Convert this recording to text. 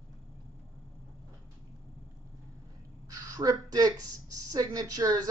Triptychs signatures.